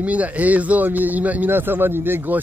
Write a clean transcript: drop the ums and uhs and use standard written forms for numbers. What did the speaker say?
みんな映像を今皆様にね、ご